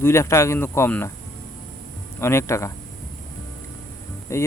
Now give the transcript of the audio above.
2 লাখ টাকা কিন্তু কম না, অনেক টাকা। এই যে।